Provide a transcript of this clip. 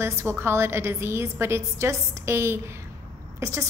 Will call it a disease, but it's just